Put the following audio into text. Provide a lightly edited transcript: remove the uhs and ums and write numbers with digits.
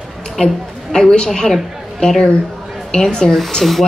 I wish I had a better answer to what.